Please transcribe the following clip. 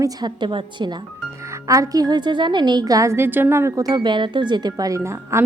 ছাড়তে পারছি না। আর কি হয়েছে জানেন, এই গাছদের জন্য আমি কোথাও বেড়াতেও যেতে পারি না। আমি।